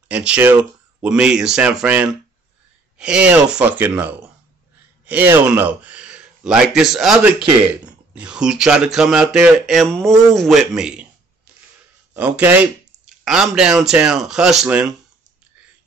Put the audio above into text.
And chill with me in San Fran? Hell fucking no. Hell no. Like this other kid who tried to come out there and move with me. Okay? I'm downtown hustling.